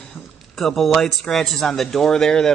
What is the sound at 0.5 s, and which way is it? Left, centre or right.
Speech, centre.